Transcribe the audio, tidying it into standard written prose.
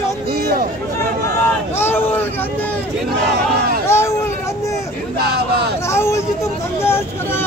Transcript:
राहुल गांधी, राहुल गांधी, राहुल जी तुम संघर्ष करो.